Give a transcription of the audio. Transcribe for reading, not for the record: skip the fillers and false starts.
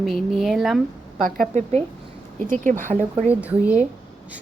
আমি নিয়ে এলাম পাকা পেঁপে। এটাকে ভালো করে ধুয়ে।